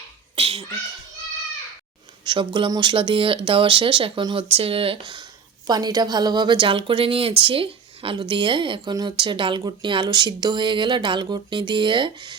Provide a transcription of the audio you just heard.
সবগুলো মশলা দিয়ে দেওয়া শেষ। এখন হচ্ছে পানিটা ভালোভাবে জাল করে নিয়েছি আলু দিয়ে। এখন হচ্ছে ডাল ঘুটনি, আলু সিদ্ধ হয়ে গেলে ডাল ঘুটনি দিয়ে।